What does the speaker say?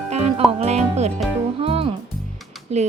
การออกแรงเปิดประตูห้อง หรื